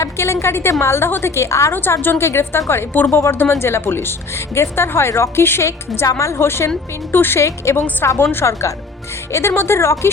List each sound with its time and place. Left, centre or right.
0.0 s a woman's voice: left
1.7 s a woman's voice: left
6.1 s a woman's voice: left
7.4 s a woman's voice: left
8.2 s a woman's voice: left